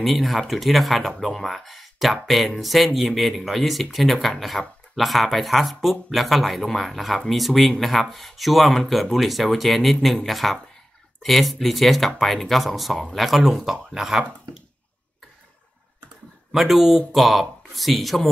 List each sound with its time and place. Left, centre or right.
0.0 s speech: centre
16.5 s speech: centre